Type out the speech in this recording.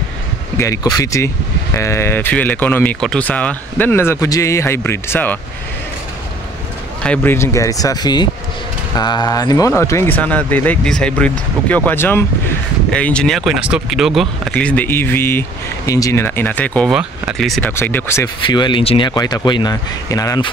Gari iko fiti, fuel economy iko tu sawa. Then unaweza kujia hii hybrid, sawa? Hybrid gari safi. Nimeona watu wengi sana they like this hybrid. Ukiwa kwa jam, engine yako ina stop kidogo, at least the EV engine ina take over, at least itakusaidia kusave fuel, engine yako haitakuwa ina run.